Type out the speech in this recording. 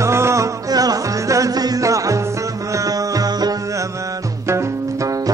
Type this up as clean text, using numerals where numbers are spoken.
يا رحلة.